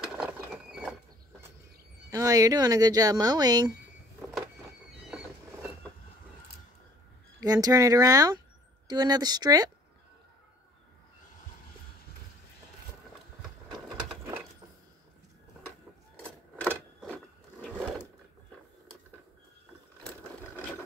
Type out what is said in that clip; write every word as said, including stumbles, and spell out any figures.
Oh, you're doing a good job mowing. You gonna turn it around? Do another strip?